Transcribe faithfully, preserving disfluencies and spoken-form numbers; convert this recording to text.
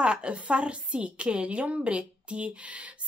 Far sì che gli ombretti.